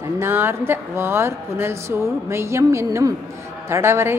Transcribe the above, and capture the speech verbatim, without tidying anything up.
தன்னார்ந்த வார் புனல் சூழ் மெய்யம் என்னும் தடவரை.